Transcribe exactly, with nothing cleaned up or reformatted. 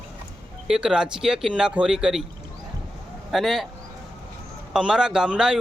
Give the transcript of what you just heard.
એક રાજકીય કિન્નાખોરી કરી અને અમારા ગામના.